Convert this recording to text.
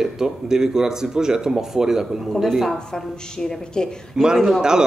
Deve curarsi il progetto, ma fuori da quel mondo lì. Come fa a farlo uscire? Perché io vedo Ma allora,